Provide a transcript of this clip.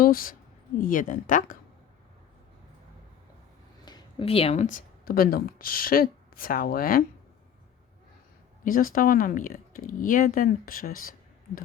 Plus 1, tak? Więc to będą 3 całe i zostało nam 1, czyli 1 przez